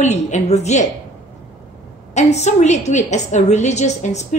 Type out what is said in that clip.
And revered. And some relate to it as a religious and spiritual.